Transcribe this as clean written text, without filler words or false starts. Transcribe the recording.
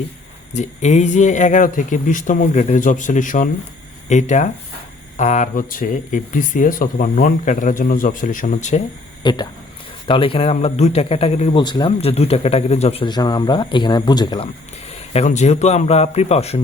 যে এই যে 11 থেকে 20তম গ্রেডের জব সলিউশন এটা, আর হচ্ছে এই বিসিএস অথবা নন ক্যাডারের জন্য জব সলিউশন হচ্ছে এটা। তাহলে এখানে আমরা দুইটা ক্যাটাগরির বলছিলাম যে দুইটা ক্যাটাগরির জব সলিউশন আমরা এখানে বুঝে গেলাম। এখন যেহেতু আমরা প্রিপারেশন